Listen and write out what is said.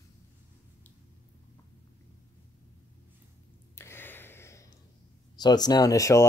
So it's now initialized.